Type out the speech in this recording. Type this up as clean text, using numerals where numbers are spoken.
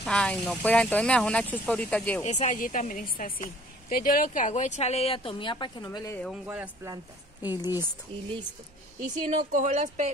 Ay, no, pues entonces me das una chuspa ahorita llevo. Esa allí también está así. Entonces yo lo que hago es echarle diatomía para que no me le dé hongo a las plantas. Y listo. Y listo. Y si no, cojo las